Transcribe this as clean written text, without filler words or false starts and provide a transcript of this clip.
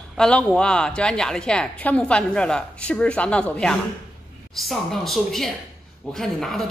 俺老公啊，将俺家的钱全部换成这了，是不是上当受骗了？上当受骗？我看你拿的。